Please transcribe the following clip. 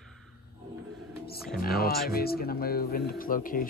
So now Ivy's gonna move into location.